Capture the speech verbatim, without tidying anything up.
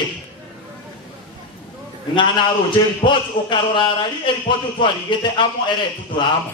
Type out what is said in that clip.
Ng'ana aroche ripoti ukarora arari eripoti utwarigete amo ere tuturamo.